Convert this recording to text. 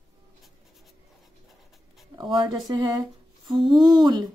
और जैसे है फूल।